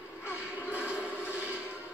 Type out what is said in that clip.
(no speech)